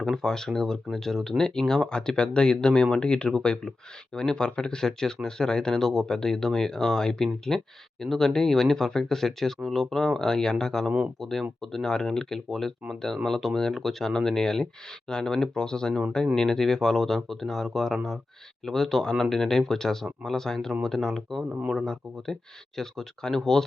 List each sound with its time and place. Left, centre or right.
0.2 s speech: centre